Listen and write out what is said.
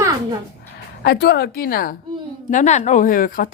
ไอ้จั่วเขากินอ่ะ แล้วนั่นโอ้โหเขา